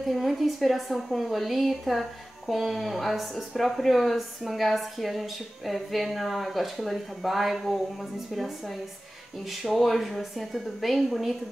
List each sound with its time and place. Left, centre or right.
0.0 s a woman's voice: centre
9.6 s a woman's voice: centre